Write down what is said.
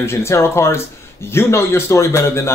Energy and the tarot cards. You know your story better than I.